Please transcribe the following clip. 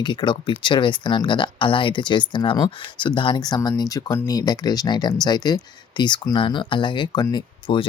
మీకు ఇక్కడ ఒక పిక్చర్ వేస్తున్నాను కదా, అలా అయితే చేస్తున్నాము. సో దానికి సంబంధించి కొన్ని డెకరేషన్ ఐటమ్స్ అయితే తీసుకున్నాను. అలాగే కొన్ని పూజ.